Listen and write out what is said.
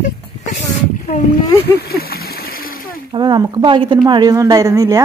അപ്പോൾ നമുക്ക് ഭാഗ്യത്തിന് മഴയൊന്നും ഉണ്ടായിരുന്നില്ല.